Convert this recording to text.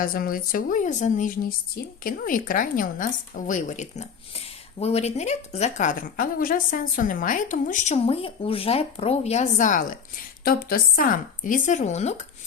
Разом лицевою за нижні стінки, ну і крайня у нас виворітна. Виворітний ряд за кадром, але вже сенсу немає, тому що ми вже пров'язали. Тобто сам візерунок.